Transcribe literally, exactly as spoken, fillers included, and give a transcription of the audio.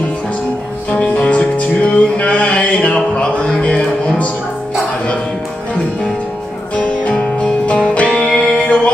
Prison. There'll be music tonight. I'll probably get homesick. I love you. Good night. Wait a while.